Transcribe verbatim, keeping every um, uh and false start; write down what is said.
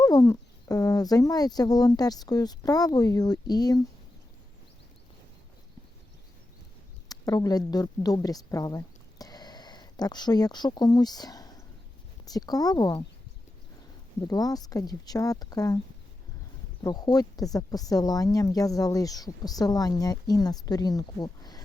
Словом, е, займаються волонтерською справою і роблять добрі справи. Так що, якщо комусь цікаво, будь ласка, дівчатка, проходьте за посиланням. Я залишу посилання і на сторінку.